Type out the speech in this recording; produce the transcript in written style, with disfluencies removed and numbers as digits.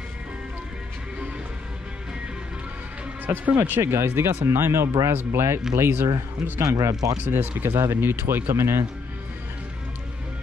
So that's pretty much it, guys. They got some 9mm brass black blazer. I'm just gonna grab a box of this because I have a new toy coming in.